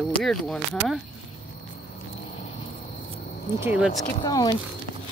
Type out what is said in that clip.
Weird one, huh? Okay, let's keep going.